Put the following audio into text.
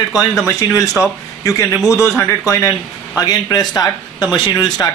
Coins, the machine will stop. You can remove those 100 coin and again press start, the machine will start.